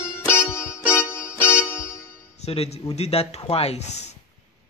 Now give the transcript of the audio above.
So we did that twice.